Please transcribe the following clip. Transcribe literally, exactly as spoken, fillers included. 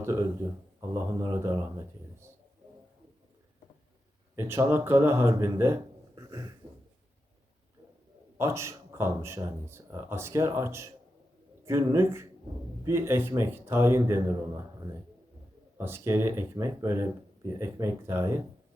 Öldü. Allah onlara da rahmet eylesin. E, Çanakkale Harbi'nde aç kalmış yani. Asker aç. Günlük bir ekmek, tayin denir ona. Hani askeri ekmek, böyle bir ekmek tayin.